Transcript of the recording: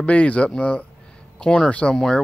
Bees up in the corner somewhere.